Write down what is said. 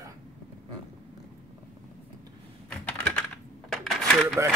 Insert it back.